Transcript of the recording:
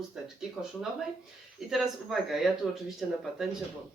Chusteczki koszulowej. I teraz uwaga, ja tu oczywiście na patencie, bo